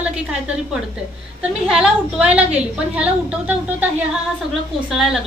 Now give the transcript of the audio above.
की काहीतरी पडतंय. तर मी ह्याला उठवायला गेली, पण ह्याला उठवता उठवता हे हा सगळं कोसळायला लागलं.